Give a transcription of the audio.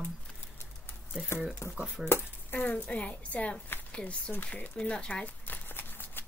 The fruit. We've got fruit. Okay, so, because some fruit we've not tried.